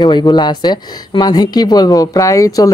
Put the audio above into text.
ওইগুলো আছে। মানে কি বলবো, প্রায় চলে।